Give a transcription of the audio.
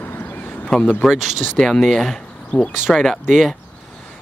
From the bridge just down there, walk straight up there.